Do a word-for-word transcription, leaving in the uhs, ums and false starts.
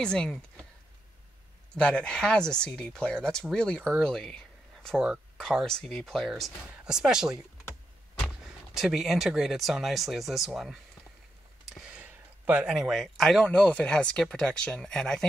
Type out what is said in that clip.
Amazing that it has a C D player. That's really early for car C D players, especially to be integrated so nicely as this one. But anyway, I don't know if it has skip protection, and I think